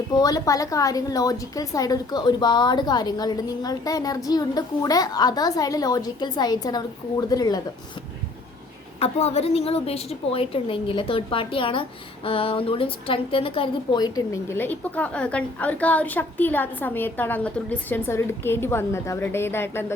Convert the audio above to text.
അതുപോലെ പല കാര്യങ്ങൾ ലോജിക്കൽ സൈഡ് അവർക്ക് ഒരുപാട് കാര്യങ്ങളുണ്ട്. നിങ്ങളുടെ എനർജി ഉണ്ട്, കൂടെ അതർ സൈഡിൽ ലോജിക്കൽ സൈഡ്സാണ് അവർക്ക് കൂടുതലുള്ളത്. അപ്പോൾ അവർ നിങ്ങൾ ഉപേക്ഷിച്ച് പോയിട്ടുണ്ടെങ്കിൽ, തേർഡ് പാർട്ടിയാണ് ഒന്നുകൂടി സ്ട്രെങ്ത് എന്ന് കരുതി പോയിട്ടുണ്ടെങ്കിൽ, ഇപ്പോൾ അവർക്ക് ആ ഒരു ശക്തിയില്ലാത്ത സമയത്താണ് അങ്ങനത്തെ ഒരു ഡിസിഷൻസ് അവർ എടുക്കേണ്ടി വന്നത്. അവരുടേതായിട്ടുള്ള.